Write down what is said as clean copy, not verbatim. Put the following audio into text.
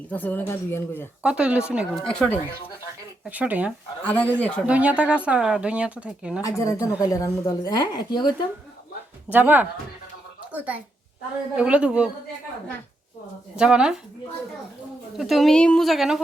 10 টাকা দুই আন কইরা। কত লইছেন এগুলো? 100 টাকা। 100 টাকা। আধা কেজি 100 টাকা। ধনিয়া তো গাছ, ধনিয়া তো থাকে না। আজ রাতে নকাইলে রানমু দল। হ্যাঁ, কি করতাম? যাবা? কোথায়? এগুলো দেবো, যাবা না তো? তুমি মোজা কেন?